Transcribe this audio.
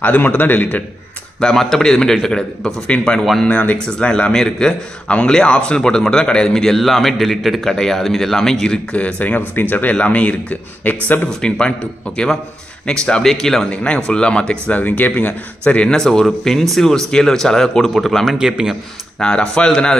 அது மட்டும் தான் டெலிட்டட். மற்றபடி எதுவுமே டெலிட்டட் கிடையாது. இப்போ 15.1 அந்த எக்ஸஸ்லாம் எல்லாமே இருக்குது. அவங்களே ஆப்ஷனல் போட்டது மட்டும் தான் கிடையாது, மீதி எல்லாமே டெலிட்டட் கிடையாது, மீதி எல்லாமே இருக்குது. சரிங்களா? 15 சாப்டர் எல்லாமே இருக்குது எக்ஸப்ட் 15.2. ஓகேவா? நெக்ஸ்ட் அப்படியே கீழே வந்தீங்கன்னா இங்கே ஃபுல்லாக மற்ற எக்ஸஸ் ஆகுதுன்னு கேட்பீங்க. சார் என்ன சார் ஒரு பென்சில் ஒரு ஸ்கேலை வச்சு அழகாக கோடு போட்டுக்கலாமேன்னு கேட்பீங்க. நான் ரஃபாக எழுதுனா.